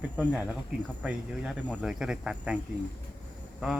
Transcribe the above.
เป็นต้นใหญ่แล้วก็กิ่งเข้าไปเยอะแยะไปหมดเลยก็เลยตัดแต่งกิ่ง ก็